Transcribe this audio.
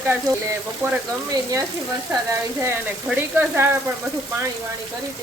એટલે બપોરે ગમે ત્યાંથી વરસાદ આવી જાય અને ઘડીક જ આવે પણ બધું પાણી વાણી કરી દે.